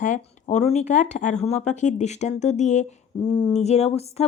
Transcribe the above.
অরণি কাঠ আর হোমা পাখির দৃষ্টান্ত দিয়ে নিজের অবস্থা।